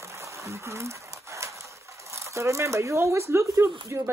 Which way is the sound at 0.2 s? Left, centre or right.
Right.